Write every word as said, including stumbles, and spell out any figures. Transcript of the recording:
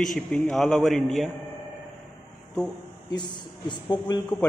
Shipping all over India. तो इस spoke wheel को।